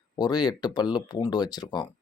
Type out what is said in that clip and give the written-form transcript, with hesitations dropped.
ஒரு 8 பல்லு பூண்டு வச்சுருக்கோம்.